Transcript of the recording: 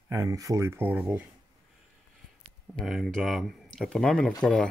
And fully portable. And at the moment I've got a